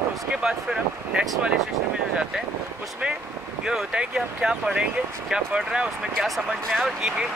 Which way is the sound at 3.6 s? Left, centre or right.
Centre.